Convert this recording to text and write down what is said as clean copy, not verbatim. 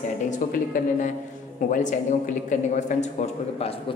Settings को click कर लेना है। मोबाइल सेटिंग को क्लिक करने के बाद फ्रेंड्स हॉटस्पॉट के पासवर्ड को।